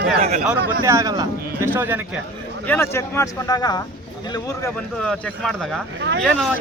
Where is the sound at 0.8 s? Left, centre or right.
Centre.